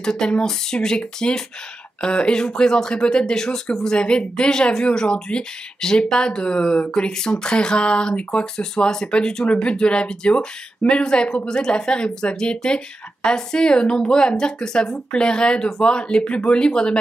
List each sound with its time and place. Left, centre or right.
0.0 s speech: centre